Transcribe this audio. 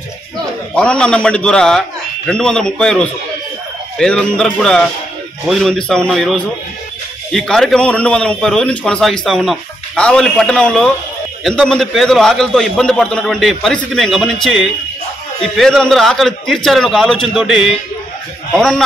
పవనన్న అన్నం బండి ద్వారా 230 రోజు పేదలందరికీ కూడా భోజనం అందిస్తూ ఉన్నాం. ఈరోజు ఈ కార్యక్రమం 230 రోజుల నుంచి కొనసాగిస్తూ ఉన్నాం. కావలి పట్టణంలో ఎంతోమంది పేదలు ఆకలితో ఇబ్బంది పడుతున్నటువంటి పరిస్థితి మేము గమనించి ఈ పేదలందరూ ఆకలి తీర్చాలని ఒక ఆలోచనతోటి పవనన్న.